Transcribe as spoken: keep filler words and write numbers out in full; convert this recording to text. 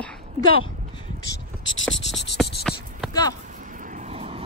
Go. Go.